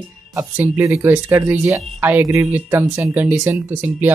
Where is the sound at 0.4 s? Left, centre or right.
Right.